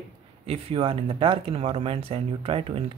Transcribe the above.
If you are in the dark environments and you try to